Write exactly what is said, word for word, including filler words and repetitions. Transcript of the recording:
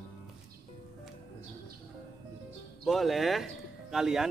Boleh kalian.